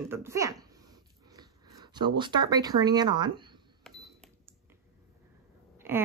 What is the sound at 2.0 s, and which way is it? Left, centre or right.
Speech, centre.